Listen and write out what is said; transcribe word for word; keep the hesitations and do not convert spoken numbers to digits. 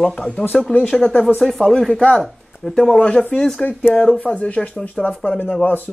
Local. Então, seu cliente chega até você e fala: Wilker, cara, eu tenho uma loja física e quero fazer gestão de tráfego para meu negócio.